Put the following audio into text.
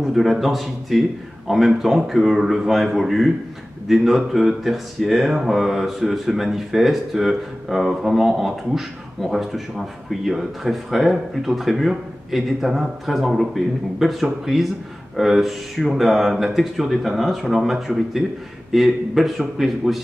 De la densité en même temps que le vin évolue, des notes tertiaires se manifestent vraiment en touche. On reste sur un fruit très frais, plutôt très mûr, et des tanins très enveloppés. Donc belle surprise sur la texture des tanins, sur leur maturité, et belle surprise aussi.